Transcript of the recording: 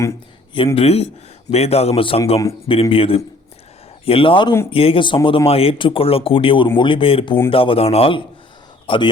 என்று வேதாகம சங்கம் விரும்பியது. எல்லாரும் ஏக சம்மதமாக ஏற்றுக்கொள்ளக்கூடிய ஒரு மொழிபெயர்ப்பு உண்டாவதானால் அது